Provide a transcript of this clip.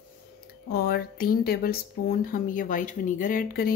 और 3 टेबलस्पून हम ये white vinegar add करेंगे।